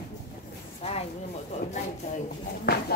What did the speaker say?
Sai, mỗi tội hôm nay trời.